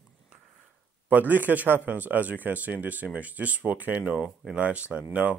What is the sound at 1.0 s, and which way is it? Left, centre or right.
A man's voice, right.